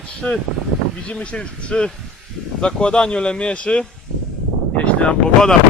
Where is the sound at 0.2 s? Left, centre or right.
Left.